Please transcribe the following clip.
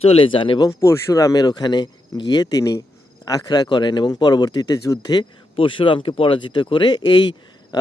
চলে যান এবং পরশুরামের ওখানে গিয়ে তিনি আখড়া করেন এবং পরবর্তীতে যুদ্ধে পরশুরামকে পরাজিত করে এই